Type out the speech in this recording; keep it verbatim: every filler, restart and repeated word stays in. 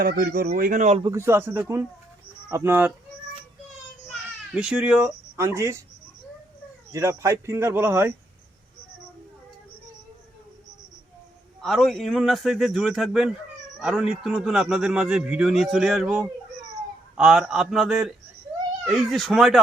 চারা তৈরি করব। এখানে অল্প কিছু আছে দেখুন, আপনার মিশরীয় আঞ্জির, যেটা ফাইভ ফিঙ্গার বলা হয়। আরও ইমন নার্সারিতে জুড়ে থাকবেন, আরও নিত্য নতুন আপনাদের মাঝে ভিডিও নিয়ে চলে আসব। আর আপনাদের এই যে সময়টা।